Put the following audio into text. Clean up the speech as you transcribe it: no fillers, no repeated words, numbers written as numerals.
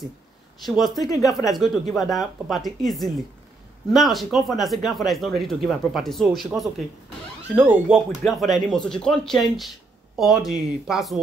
She was thinking grandfather is going to give her that property easily. Now she come find out say grandfather is not ready to give her property. So she comes, okay, she no go work with grandfather anymore. So she can't change all the password.